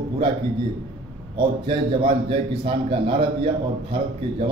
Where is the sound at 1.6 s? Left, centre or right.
Right.